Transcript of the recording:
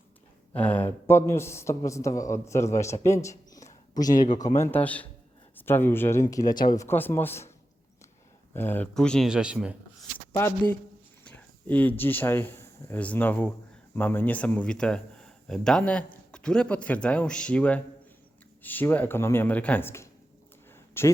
Podniósł stopy procentowe od 0,25. Później jego komentarz sprawił, że rynki leciały w kosmos. Później żeśmy spadli i dzisiaj znowu mamy niesamowite dane, które potwierdzają siłę ekonomii amerykańskiej. Czyli